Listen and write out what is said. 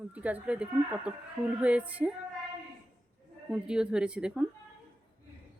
কুঁদরি গাছগুলো দেখুন কত ফুল হয়েছে, কুঁদরিও ধরেছে দেখুন।